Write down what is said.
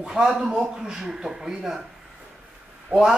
U hladnom okružju toplina.